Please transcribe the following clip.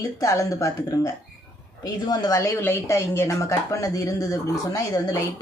இழுத்து அளந்து பார்த்துக்கிறோங்க. இதுவும் அந்த வளைவு லைட்டாக இங்கே நம்ம கட் பண்ணது இருந்தது அப்படின்னு சொன்னால் இதை வந்து லைட்டாக.